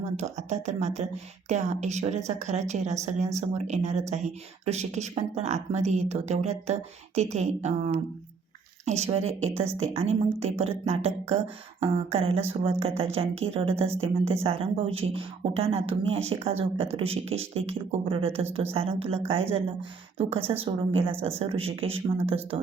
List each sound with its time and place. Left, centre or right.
0.0 s a woman's voice: right